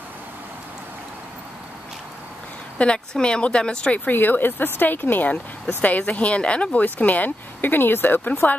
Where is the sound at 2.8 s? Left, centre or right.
Centre.